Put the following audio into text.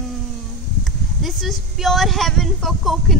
This was pure heaven for coconut.